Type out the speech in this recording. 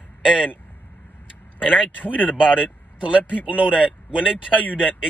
And I tweeted about it to let people know that when they tell you that it